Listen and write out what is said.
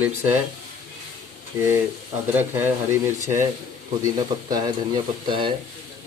Leaves है, ये अदरक है, हरी मिर्च है, पुदीना पत्ता है, धनिया पत्ता है।